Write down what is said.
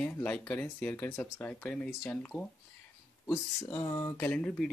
Like करें, share करें, subscribe करें मेरे इस चैनल को। उस कैलेंडर वीडियो।